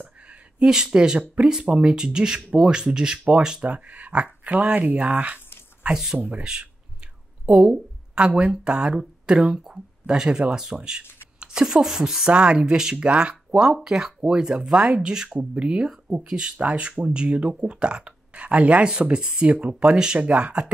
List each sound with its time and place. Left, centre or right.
0.3 s speech: centre
5.9 s speech: centre
6.1 s speech: right
6.4 s a woman's voice: centre
12.3 s speech: right
13.7 s speech: centre